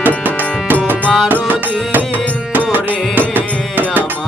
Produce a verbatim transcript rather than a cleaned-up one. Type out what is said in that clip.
তোমার দিন করে।